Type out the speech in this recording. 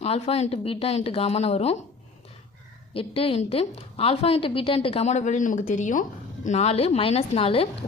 Alpha into beta into காமான்னு வரும். எட்டு into alpha into beta into காமாவோட value நமக்கு தெரியும், நாலு, மைனஸ் நாலு.